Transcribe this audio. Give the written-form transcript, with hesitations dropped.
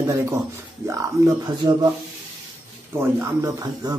ꯍꯥꯏꯇꯥꯔꯦꯀꯣ, ꯌꯥꯝꯅ ꯐꯖꯕ ꯀꯣ, ꯌꯥꯝꯅ ꯐꯖꯕ꯫